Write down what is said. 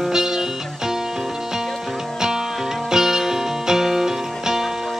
(no speech)